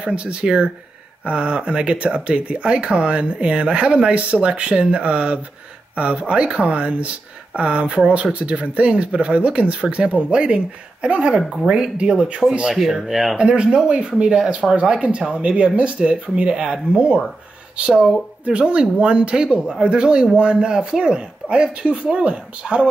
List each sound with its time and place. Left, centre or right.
0.0 s speech: right
12.7 s speech: centre
13.4 s speech: centre